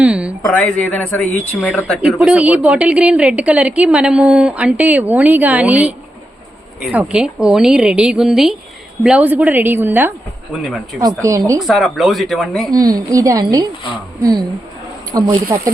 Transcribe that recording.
Price ఏదైనా సరే each metre 30. ఇప్పుడు ఈ bottle green red colour కి మనము అంటే ఓణి గాని, ఓకే, ఓణి రెడీగా ఉంది. బ్లౌజ్ కూడా రెడీగా ఉందా? ఉంది మేడం, చూపిస్తాను. ఓకే అండి. ఒకసారి ఆ బ్లౌజ్ ఇటువంటి. ఇదే అండి. అమ్మో, ఇది కట్ట.